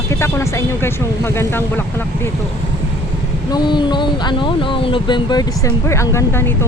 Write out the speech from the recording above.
Kita ko na sa inyo guys yung magandang bulaklak dito. Noong November, December, ang ganda nito.